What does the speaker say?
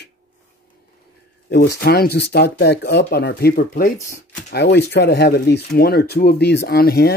It was time to stock back up on our paper plates. I always try to have at least one or two of these on hand.